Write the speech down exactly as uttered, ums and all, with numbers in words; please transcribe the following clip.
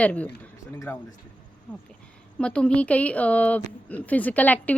Interview. Interview आणि ground असते. Okay, मग तुम्ही काही फिजिकल ॲक्टिव्हिटी.